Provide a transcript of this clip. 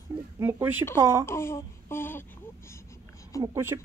먹고 싶어. 먹고 싶어.